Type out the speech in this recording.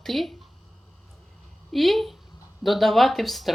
І додавати в страву.